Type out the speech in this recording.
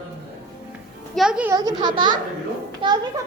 여기 봐봐. 여기서.